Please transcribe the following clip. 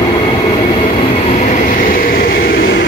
(no speech)